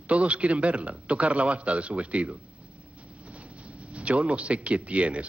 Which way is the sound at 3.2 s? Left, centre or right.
Right.